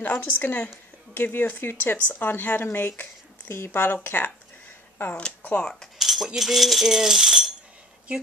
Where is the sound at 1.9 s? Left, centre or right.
Left.